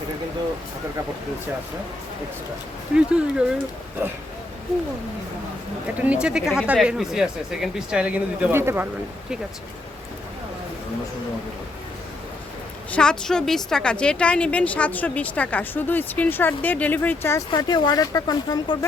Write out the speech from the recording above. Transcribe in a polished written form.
এটা কিন্তু হাতের কাপড় নিচে আছে এক্সট্রা। এটা নিচে থেকে হাতা বের হবে। পিসই আছে, সেকেন্ড পিস চাইলে কিন্তু দিতে পারবেন। দিতে পারবেন, ঠিক আছে। 720 টাকা, যেটাই নেবেন 720 টাকা। শুধু স্ক্রিনশট দিয়ে ডেলিভারি চার্জ পাঠিয়ে অর্ডারটা কনফার্ম করবেন।